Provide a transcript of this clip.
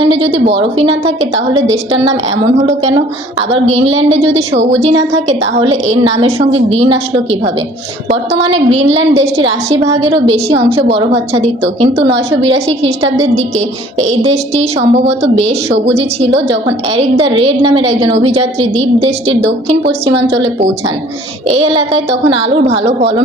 যদি বরফই না থাকে তাহলে দেশটার নাম এমন হলো কেন? আবার গ্রিনল্যান্ডে যদি সবুজই না থাকে তাহলে এর নামের সঙ্গে গ্রিন আসলো কিভাবে? বর্তমানে গ্রিনল্যান্ড দেশটির 80 ভাগেরও বেশি অংশ বরফাচ্ছাদিত, কিন্তু 982 খ্রিস্টাব্দের দিকে এই দেশটি সম্ভবত বেশ সবুজই ছিল, যখন Eric the red নামের একজন অভিযাত্রী দ্বীপ দেশটির দক্ষিণ পশ্চিমাঞ্চলে পৌঁছান। এই এলাকায় তখন আলুর ভালো ফলন।